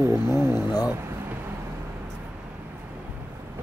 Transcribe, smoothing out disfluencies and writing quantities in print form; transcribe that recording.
Goeiemoarn al.